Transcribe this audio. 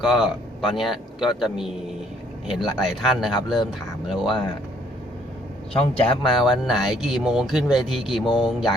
ก็ตอนนี้ก็จะมี เห็นหลายท่านนะครับ เริ่มถามแล้วว่า ช่องแจ๊บมาวันไหนกี่โมงขึ้นเวทีกี่โมงอยาก